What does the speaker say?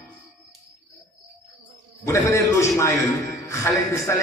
Bu defaree logement yooyu, xale bi salaire.